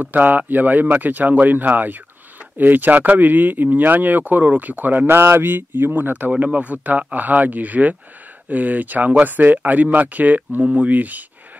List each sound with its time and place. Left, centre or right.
0.0 s speech: right